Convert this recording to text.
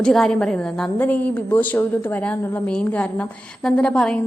ഒരു കാര്യം പറയുന്നത്. നന്ദന ഈ ബിഗ് ബോസ് ഷോയിലോട്ട് വരാനുള്ള മെയിൻ കാരണം നന്ദന പറയുന്നത്.